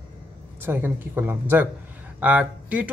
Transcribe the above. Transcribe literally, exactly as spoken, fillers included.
আচ্ছা, এখানে কি করলাম? যাই হোক, আর টি টু।